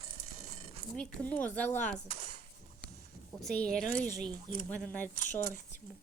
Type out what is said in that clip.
В вікно залазить. Оцей рижий, який в мене навіть шорті був.